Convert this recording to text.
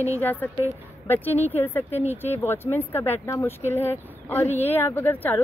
नहीं जा सकते, बच्चे नहीं खेल सकते नीचे, वॉचमैन का बैठना मुश्किल है। और ये आप अगर चारों